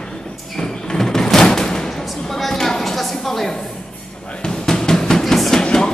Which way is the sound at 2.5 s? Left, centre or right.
Centre.